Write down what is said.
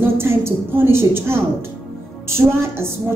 Not time to punish a child. Try as much.